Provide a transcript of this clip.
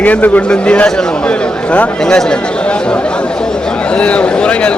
எங்கேருந்து கொண்டு வந்தீங்க? தென்காசிலேருந்து.